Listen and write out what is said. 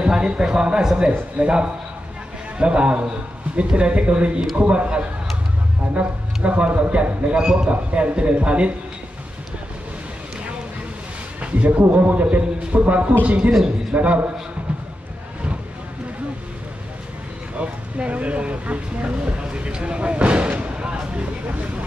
พาณิชย์ไปครองได้สำเร็จนะครับ ระหว่างวิทยาลัยเทคโนโลยีคู่วัด นครขอนแก่นนะครับพบกับแอนเจริญพาณิชย์ อีกสักครู่ก็คงจะเป็นฟุตบอลคู่ชิงที่หนึ่งนะครับ